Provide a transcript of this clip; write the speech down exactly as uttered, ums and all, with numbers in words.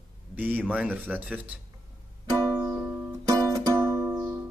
B minor flat fifth.